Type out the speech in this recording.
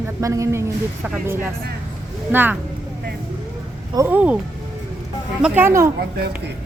At maningin dito sa Cabela's. Na? Oo. Magkano? 130.